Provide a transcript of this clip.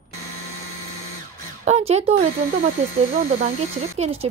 Önce doğradığım domatesleri rondodan geçirip genişçe